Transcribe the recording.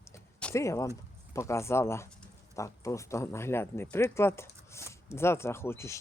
Це я вам показала так, просто наглядний приклад. Завтра хочу.